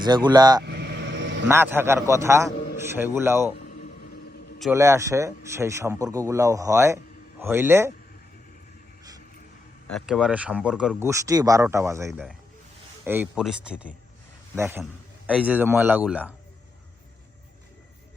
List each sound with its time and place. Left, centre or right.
0.0 s speech: centre
0.6 s vehicle: right
1.5 s speech: centre
4.6 s speech: centre
9.8 s speech: centre